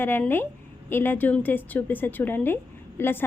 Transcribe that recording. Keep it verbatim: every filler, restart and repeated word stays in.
అండి, ఇలా జూమ్ చేసి చూపిస్తే చూడండి. ఇలా.